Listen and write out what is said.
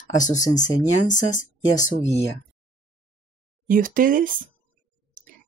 a sus enseñanzas y a su guía. ¿Y ustedes?